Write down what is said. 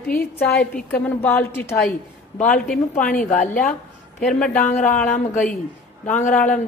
P, चाय P के मैंने बाल्टी ठाई, बाल्टी में पानी घाल लिया। फिर मैं डांगरा आला में गई, डांगरा आला में।